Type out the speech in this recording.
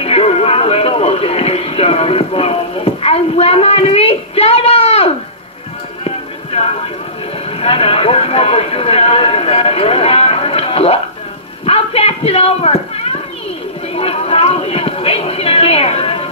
I went on resettle. I'll pass it over. Here.